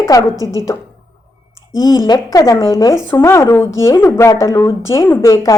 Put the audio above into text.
ಬೇಕಾಗುತ್ತಿದ್ದಿತು. ಈ ಲೆಕ್ಕದ ಮೇಲೆ ಸುಮಾರು 7 ಬಾಟಲು ಜೇನು.